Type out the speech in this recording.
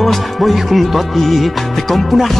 Voy junto a ti, te compro una.